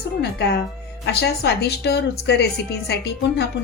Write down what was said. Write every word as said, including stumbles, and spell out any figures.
विसरू नका. अशा स्वादिष्ट रुचकर रेसिपींसाठी पुन्हा पुन्हा.